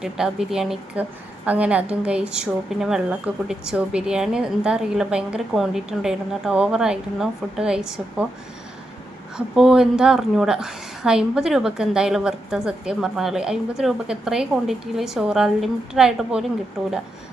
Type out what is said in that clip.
കേട്ടോ ബിരിയാണിക്ക്. അങ്ങനെ അതും കഴിച്ചു. പിന്നെ വെള്ളമൊക്കെ കുടിച്ചു. ബിരിയാണി എന്താ അറിയില്ല, ഭയങ്കര ക്വാണ്ടിറ്റി ഉണ്ടായിരുന്നു കേട്ടോ, ഓവറായിരുന്നു ഫുഡ് കഴിച്ചപ്പോൾ. അപ്പോൾ എന്താ അറിഞ്ഞൂടാ, 50 രൂപക്ക് എന്തായാലും വെറുത്ത സത്യം പറഞ്ഞാൽ. 50 രൂപക്ക് എത്രയും ക്വാണ്ടിറ്റിയിൽ ചോറ് അൺലിമിറ്റഡ് ആയിട്ട് പോലും കിട്ടൂല.